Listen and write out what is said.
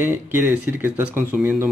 Quiere decir que estás consumiendo.